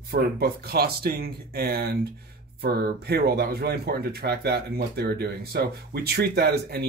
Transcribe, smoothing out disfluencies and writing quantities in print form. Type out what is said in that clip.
For both costing and for payroll, that was really important to track that and what they were doing. So we treat that as any